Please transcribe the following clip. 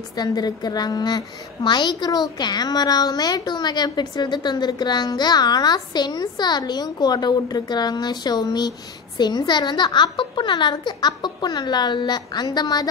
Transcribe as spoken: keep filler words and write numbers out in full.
தந்திருக்கிறாங்க. Micro கேமராவுமே two mega pixel தான் தந்திருக்கிறாங்க. ஆனால் சென்சார்லேயும் கோட்டை விட்ருக்குறாங்க ஷோமி. சென்சார் வந்து அப்பப்போ நல்லாயிருக்கு, அப்பப்போ நல்லா இல்லை, அந்த மாதிரி.